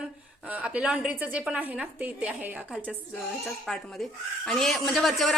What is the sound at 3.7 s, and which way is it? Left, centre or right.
A man's voice, centre.